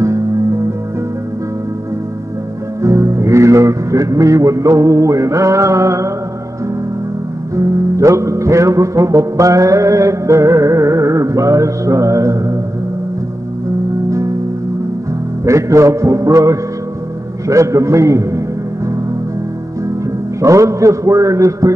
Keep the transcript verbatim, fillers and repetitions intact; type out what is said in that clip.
He looked at me with knowing eyes, took a canvas from a bag there by his side, picked up a brush, said to me, "Son, just wearing this picture.